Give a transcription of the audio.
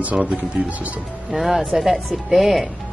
Inside the computer system. Ah, so that's it there.